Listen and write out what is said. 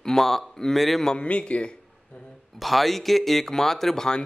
मेरे मम्मी के भाई के एकमात्र भांजे।